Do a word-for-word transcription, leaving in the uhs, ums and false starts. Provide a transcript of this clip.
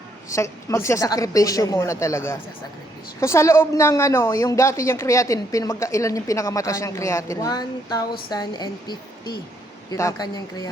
Sa, magsasakripisyo muna talaga. Magsasakripisyo. So sa loob ng ano, yung dati yung creatine, pin, magka, ilan yung pinakamataas ng Ano, creatine? one thousand fifty. Yun ang Tap- kanyang creatinine.